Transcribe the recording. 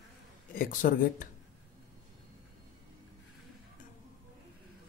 XOR gate.